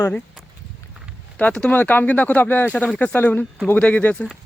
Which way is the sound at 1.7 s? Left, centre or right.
Left.